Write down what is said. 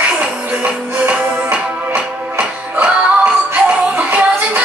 흐르는.